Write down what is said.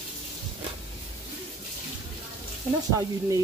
And that's all you need.